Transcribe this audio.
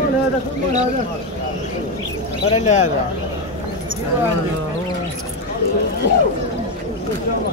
هذا ولا هذا.